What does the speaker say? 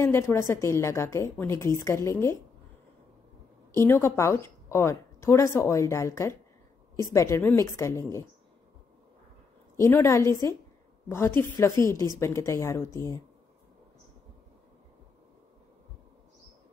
अंदर थोड़ा सा तेल लगा के उन्हें ग्रीस कर लेंगे। इनो का पाउच और थोड़ा सा ऑयल डालकर इस बैटर में मिक्स कर लेंगे। इनो डालने से बहुत ही फ्लफी इडली बनके तैयार होती है।